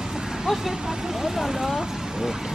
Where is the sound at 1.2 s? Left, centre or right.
Centre.